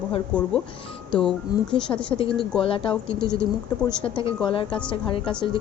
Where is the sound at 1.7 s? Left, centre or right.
Centre.